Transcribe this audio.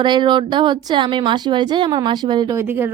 এই রোডটা হচ্ছে আমি মাসি বাড়ি যাই, আমার মাসি বাড়ির ওইদিকে।